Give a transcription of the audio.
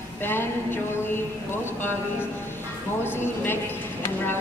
Ben, Jolie, both Bobbies, Mosey, Mick, and Raoul.